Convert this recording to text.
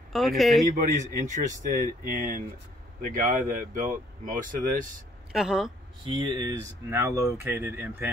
Okay. And if anybody's interested in the guy that built most of this, he is now located in